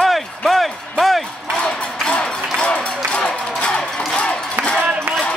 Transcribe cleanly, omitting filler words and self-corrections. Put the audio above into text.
Bang, bang, bang! You got it, Mike.